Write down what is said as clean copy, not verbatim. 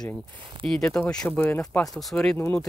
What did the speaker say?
І для того, щоб не впасти у своєрідну внутрішню